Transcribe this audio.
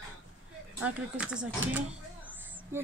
Ah, creo que esto es aquí.